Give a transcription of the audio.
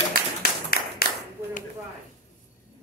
Winner prize.